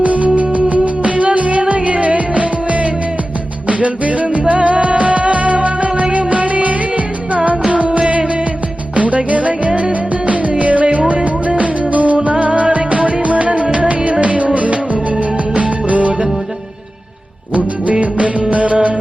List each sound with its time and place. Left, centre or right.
0.0 s music: right
9.0 s music: right
18.0 s music: right